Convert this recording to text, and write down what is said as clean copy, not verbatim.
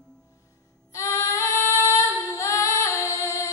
And